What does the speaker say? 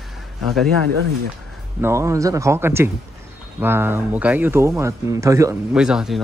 Cái thứ hai nữa thì nó rất là khó căn chỉnh. Và một cái yếu tố mà thời thượng bây giờ thì.